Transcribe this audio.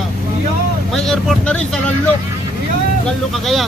May airport na rin sa Lal-lo. Lal-lo, Cagayan.